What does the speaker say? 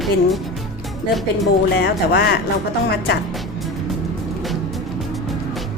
เริ่มเป็นโบแล้วแต่ว่าเราก็ต้องมาจัด